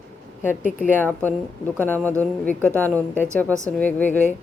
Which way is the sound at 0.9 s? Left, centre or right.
Centre.